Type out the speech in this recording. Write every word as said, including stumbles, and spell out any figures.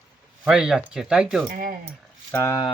হয়ে যাচ্ছে, তাই তো? হ্যাঁ। তা।